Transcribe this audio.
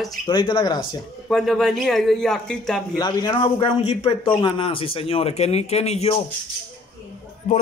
¿Tú le diste la gracia? Cuando venía yo y aquí también. La vinieron a buscar un jipetón a Nancy, señores, que ni yo. Por